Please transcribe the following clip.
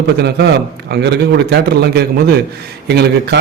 பார்த்தீங்கன்னாக்கா அங்கே இருக்கக்கூடிய தேட்டர்லாம் கேட்கும்போது எங்களுக்கு.